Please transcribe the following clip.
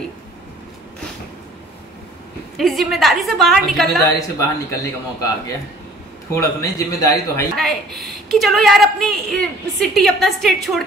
इस जिम्मेदारी से बाहर निकलना, जिम्मेदारी से बाहर निकलने का मौका आ गया थोड़ा सा। नहीं, जिम्मेदारी तो है ही कि चलो यार अपनी सिटी, अपना स्टेट छोड़।